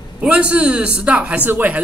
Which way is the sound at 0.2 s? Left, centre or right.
Centre.